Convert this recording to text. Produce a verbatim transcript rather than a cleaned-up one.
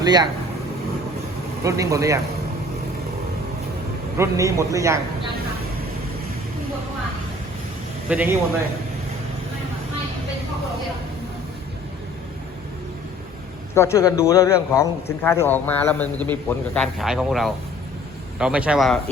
หรือยัง รุ่นนี้หมดหรือยัง รุ่นนี้หมดหรือยัง ยังค่ะ เพิ่งบดเมื่อวาน เป็นอย่างนี้หมดเลย ไม่ค่ะไม่เป็นข้อเดียว ก็ช่วยกันดูเรื่องของสินค้าที่ออกมาแล้วมันจะมีผลกับการขายของเรา เราไม่ใช่ว่า